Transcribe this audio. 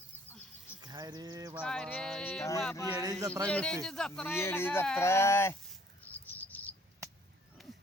काय रे बाबा? काय रे बाबा? येडे जत्रा नुसती. येड्याची जत्रा आहे लगा. येडी जत्रा आहे.